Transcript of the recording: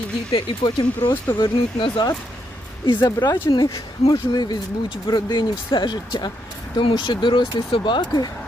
Діти, і потім просто вернуть назад і забрати у них можливість бути в родині все життя. Тому що дорослі собаки.